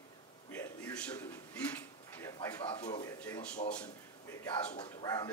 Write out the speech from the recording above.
We had leadership that was unique. We had Mike Bothwell, we had Jalen Slawson, we had guys that worked around